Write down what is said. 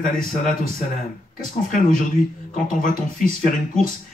Qu'est-ce qu'on ferait aujourd'hui quand on voit ton fils faire une course?